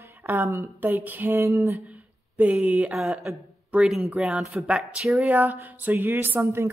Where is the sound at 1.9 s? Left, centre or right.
Right.